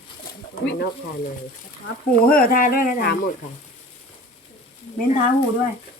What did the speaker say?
ทานอกทาใน หูเหอะทาด้วยนะ ทา จ๊ะ หมดค่ะ เม้นทาหูด้วย